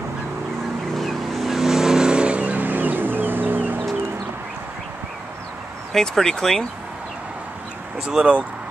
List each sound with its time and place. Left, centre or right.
0.9 s vehicle: centre; by 3.8 s right
5.9 s speech: centre
8.0 s speech: centre